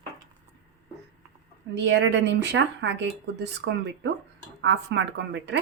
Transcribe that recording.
ಒಂದು 2 ನಿಮಿಷ ಹಾಗೆ ಕುದಿಸ್ಕೊಂಬಿಟ್ಟು ಆಫ್ ಮಾಡ್ಕೊಂಬಿಟ್ರೆ.